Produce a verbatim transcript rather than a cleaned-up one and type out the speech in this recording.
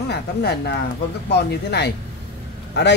Là tấm nền vân carbon như thế này. Ở đây.